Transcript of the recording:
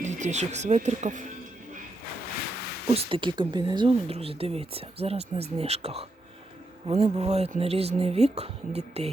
Дитячих светриків. Ось такі комбінезони, друзі, дивіться, зараз на знижках. Вони бувають на різний вік дітей.